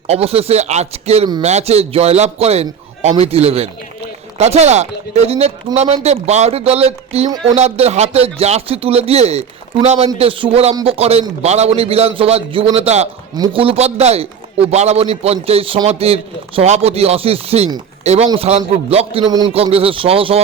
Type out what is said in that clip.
অবশেষে আজকের ম্যাচে জয়লাভ করেন অমিত ইলেভেন। তাছাড়া এদিনের টুর্নামেন্টে 12টি দলের টিম ওনারদের হাতে জার্সি তুলে দিয়ে টুর্নামেন্টের শুভারম্ভ করেন বারাবনি বিধানসভার যুবনেতা মুকুল উপাধ্যায় ও বারাবনি পঞ্চায়েত সমিতির সভাপতি অসিত সিং এবং সালানপুর ব্লক তৃণমূল কংগ্রেসের সহসভাপতি।